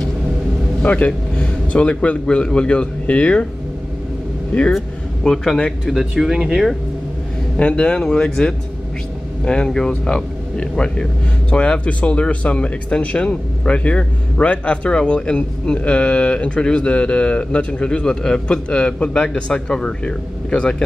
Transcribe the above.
Okay, so liquid will go here, here, will connect to the tubing here, and then we'll exit and goes out here, right here. So I have to solder some extension right here. Right after I will introduce the not introduce, but put back the side cover here, because I